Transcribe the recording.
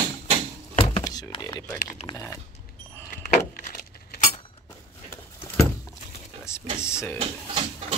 So dia ada bagi nut. Ini adalah spacer.